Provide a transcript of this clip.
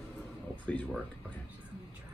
Oh, please work. Okay.